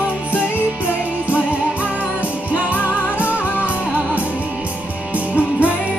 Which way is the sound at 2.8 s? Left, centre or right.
Left.